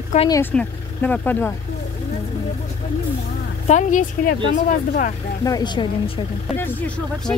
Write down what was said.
Конечно. Давай по два. Там есть хлеб, там у вас два. Давай еще один, еще один. Подожди, что вообще?